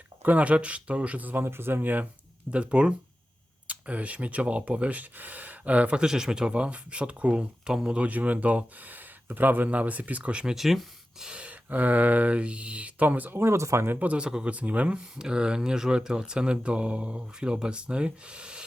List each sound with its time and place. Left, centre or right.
0.2 s speech: right
1.4 s speech: right
2.5 s speech: right
8.0 s speech: right
10.4 s speech: centre
11.3 s gasp: right
11.7 s speech: right
13.3 s speech: right
13.6 s speech: right
14.0 s speech: right
14.3 s speech: centre
14.5 s speech: right
15.1 s speech: centre